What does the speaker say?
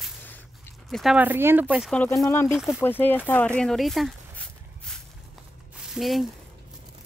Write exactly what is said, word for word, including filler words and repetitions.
Está barriendo, pues con lo que no lo han visto, pues ella está barriendo ahorita. Miren.